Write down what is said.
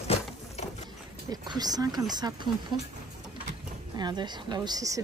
Les coussins comme ça, pompons. Regardez, là aussi c'est